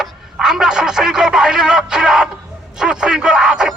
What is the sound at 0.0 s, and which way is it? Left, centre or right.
A man's voice, centre.